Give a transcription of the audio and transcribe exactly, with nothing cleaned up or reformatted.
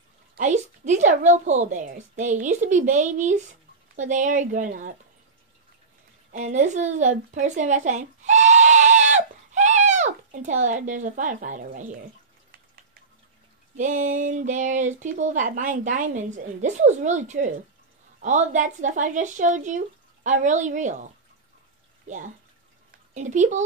I used these are real polar bears. They used to be babies, but they are grown up. And this is a person that's saying, help! Help! Until there's a firefighter right here. Then there's people that mine diamonds, and this was really true. All of that stuff I just showed you are really real. Yeah. And the people